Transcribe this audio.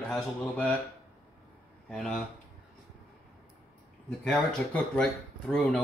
It has a little bit. And the carrots are cooked right through, no